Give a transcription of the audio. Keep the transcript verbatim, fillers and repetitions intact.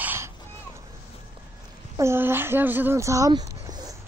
Also, ja, już zjadłem sam.